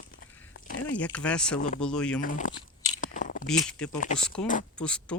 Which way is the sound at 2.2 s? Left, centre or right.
Left.